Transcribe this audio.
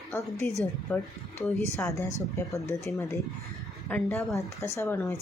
अगदी झटपट, तोही साध्या सोप्या पद्धतीमध्ये अंडा भात कसा बनवायचा.